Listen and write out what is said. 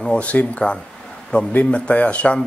עושים כאן, לומדים את הישן.